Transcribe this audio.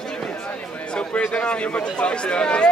Se eu perder na rima, eu vou falar.